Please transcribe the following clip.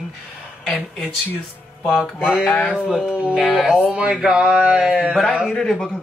And itchy as fuck. My ass looked nasty. Oh my god. But I needed it because